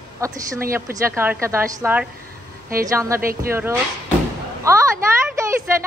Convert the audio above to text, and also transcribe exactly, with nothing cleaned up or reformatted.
Atışını yapacak arkadaşlar. Heyecanla bekliyoruz. Aa, neredeyse.